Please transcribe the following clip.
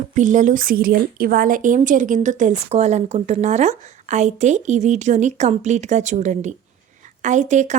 పిల్లలు సీరియల్ ఇవాళ ఏం జరిగిందో తెలుసుకోవాలనుకుంటున్నారా? అయితే ఈ వీడియోని కంప్లీట్గా చూడండి. అయితే.